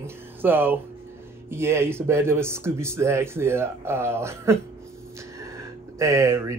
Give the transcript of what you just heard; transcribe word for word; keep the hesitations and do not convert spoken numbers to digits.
So, yeah, I used to bad with Scooby Snacks, yeah. Uh, and